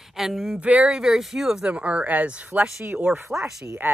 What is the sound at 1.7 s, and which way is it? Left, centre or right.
Speech, right.